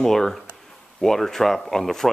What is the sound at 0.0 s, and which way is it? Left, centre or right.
Speech, centre.